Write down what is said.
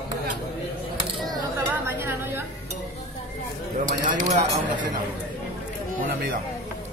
No trabaja mañana, ¿no, Joan? Pero mañana yo voy a una cena con una amiga.